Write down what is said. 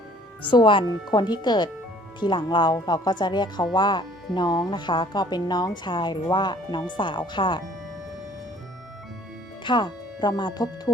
ส่วนคนที่เกิดทีหลังเราเราก็จะเรียกเขาว่าน้องนะคะ ก็เป็นน้องชายหรือว่าน้องสาวค่ะ ค่ะ เรามาทบท